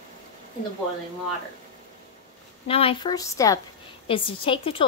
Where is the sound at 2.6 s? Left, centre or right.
Left.